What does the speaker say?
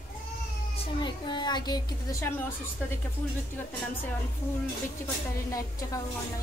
স্বামী আগে কিন্তু স্বামী অসুস্থ দেখে ফুল বিক্রি করতে নামছে, এখন ফুল বিক্রি করতে পারি না, এক টাকাও নাই।